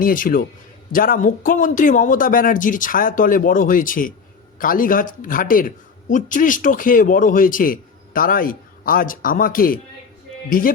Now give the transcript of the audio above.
জানিয়েছিল, যারা মুখ্যমন্ত্রী মমতা ব্যানার্জির ছায়াতলে বড় হয়েছে, কালীঘাটের উচ্ছিষ্ট খেয়ে বড় হয়েছে, তারাই আজ আমাকে বিজেপি।